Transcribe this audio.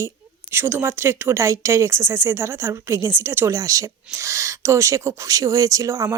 শুধুমাত্র একটু diet tight এক্সারসাইজের দ্বারা তার প্রেগনেন্সিটা চলে আসে। তো সে খুব খুশি হয়েছিল। আমার।